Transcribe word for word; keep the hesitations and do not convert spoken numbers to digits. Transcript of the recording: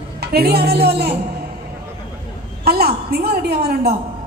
റെഡിയാണല്ലോ അല്ലേ? അല്ല, നിങ്ങൾ റെഡി ആവാനുണ്ടോ?